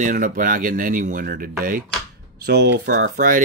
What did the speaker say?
Ended up not getting any winner today. So for our Friday.